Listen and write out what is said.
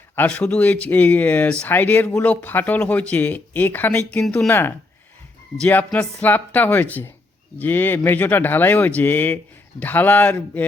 আর শুধু এই সাইডেরগুলো ফাটল হয়েছে এখানেই কিন্তু না, যে আপনার স্ল্যাবটা হয়েছে, যে মেজোটা ঢালাই হয়েছে, ঢালার।